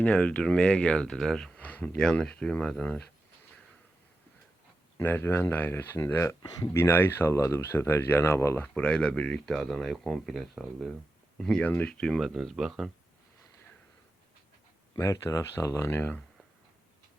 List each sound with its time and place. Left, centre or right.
0.0 s speech: centre
2.0 s speech: centre
4.9 s speech: left
8.6 s speech: centre
11.6 s speech: left
11.9 s speech: centre
12.3 s speech: centre
14.9 s speech: left